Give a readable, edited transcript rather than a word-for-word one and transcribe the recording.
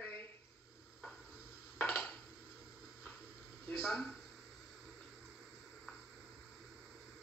起身。